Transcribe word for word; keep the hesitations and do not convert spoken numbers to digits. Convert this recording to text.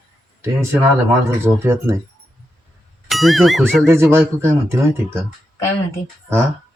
Tension आलं मला तर झोप येत नाही. ते ते खुशाल त्याची बायको काय म्हणते माहिती का? काय म्हणते? हा.